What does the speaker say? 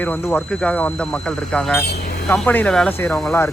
வந்து ஒர்க்குக்காக வந்த மக்கள் இருக்காங்க, கம்பெனியில் வேலை செய்கிறவங்களாம்.